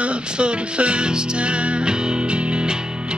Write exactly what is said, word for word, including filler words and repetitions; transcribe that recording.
For the first time.